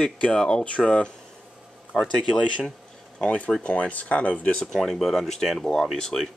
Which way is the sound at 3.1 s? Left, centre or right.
Left.